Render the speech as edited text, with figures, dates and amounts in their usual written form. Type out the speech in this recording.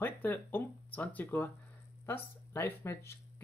Heute um 20 Uhr das Live-Match.